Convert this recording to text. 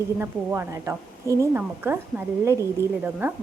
ഇരിക്കുന്ന പൂവാണ് കേട്ടോ. ഇനി നമുക്ക് നല്ല രീതിയിൽ ഇതൊന്ന്